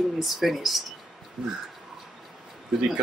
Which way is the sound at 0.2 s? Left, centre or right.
Centre.